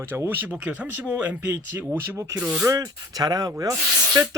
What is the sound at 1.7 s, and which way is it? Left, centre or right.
Speech, right.